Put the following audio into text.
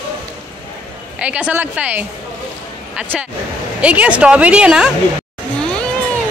ये कैसा लगता है? अच्छा, ये क्या स्ट्रॉबेरी है ना?